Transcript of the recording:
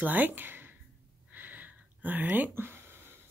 Like. All right.